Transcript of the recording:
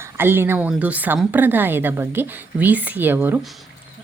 ಅಲ್ಲಿನ ಒಂದು ಸಂಪ್ರದಾಯದ ಬಗ್ಗೆ VC ಅವರು.